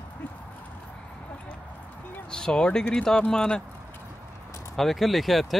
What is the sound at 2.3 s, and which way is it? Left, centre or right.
Speech, centre.